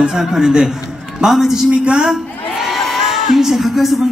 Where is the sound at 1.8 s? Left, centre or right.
Centre.